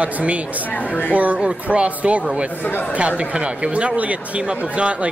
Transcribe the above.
To meet or crossed over with Captain Canuck. It was not really a team up. It was not like